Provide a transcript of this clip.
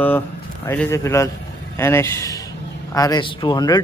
अहिले चाहिँ फिलहाल NS RS 200।